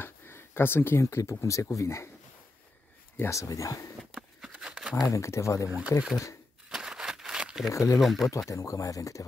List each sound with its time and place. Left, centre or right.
0.0 s speech: left
3.2 s speech: left
4.4 s a sound: centre
5.0 s speech: left
5.7 s speech: centre
6.7 s a sound: centre
7.7 s speech: left
8.0 s speech: centre
8.5 s speech: left